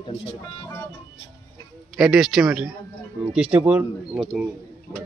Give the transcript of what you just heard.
এটা এস্টিমেট। কৃষ্ণপুর নতুন।